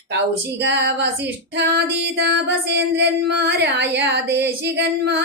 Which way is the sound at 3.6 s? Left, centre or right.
Right.